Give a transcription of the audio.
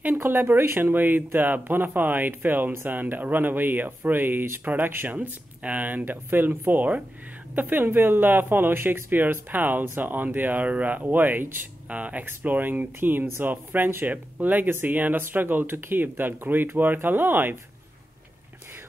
In collaboration with Bonafide Films and Runaway Fridge Productions and Film 4, the film will follow Shakespeare's pals on their voyage, exploring themes of friendship, legacy, and a struggle to keep the great work alive.